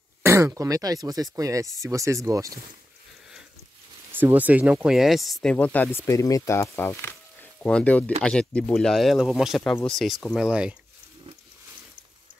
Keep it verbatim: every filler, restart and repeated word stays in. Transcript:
Comenta aí se vocês conhecem, se vocês gostam. Se vocês não conhecem, se tem vontade de experimentar a fava. Quando eu, a gente debulhar ela, eu vou mostrar pra vocês como ela é.